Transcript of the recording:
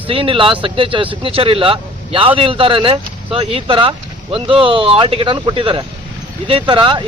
Scene ಇಲ್ಲ, signature ಇಲ್ಲ, ಯಾವ್ದು ಇಲ್ದಾರೇನೆ. ಸೊ ಈ ತರ ಒಂದು ಹಾಲ್ ಟಿಕೆಟ್ ಅನ್ನು ಕೊಟ್ಟಿದ್ದಾರೆ. ಇದೇ ತರ.